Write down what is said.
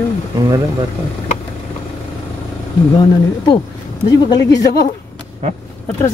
Ang ano bata. Gana ni. Po, basi makaligis na ba? Ha? Atras.